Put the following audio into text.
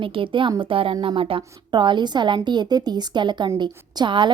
మీకైతే అమ్ముతారన్నమాట. ట్రాలీస్ అలాంటివి అయితే తీసుకెళ్ళకండి. చాలా.